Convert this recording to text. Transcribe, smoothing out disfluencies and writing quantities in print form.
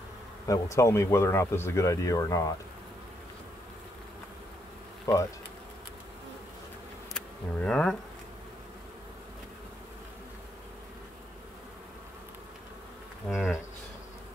That will tell me whether or not this is a good idea or not. But here we are. All right.